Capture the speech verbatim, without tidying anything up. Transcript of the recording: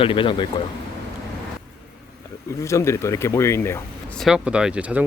매장도 있고요. 의류점들이 또 이렇게 모여 있네요. 생각보다 이제 자전거.